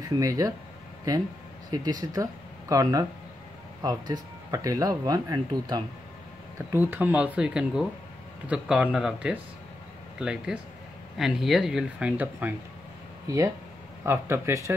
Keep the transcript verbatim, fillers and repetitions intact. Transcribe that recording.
If you measure, then see this is the corner of this patella, one and two thumb. The two thumb also you can go to the corner of this like this, and here you will find the point. Here after pressure.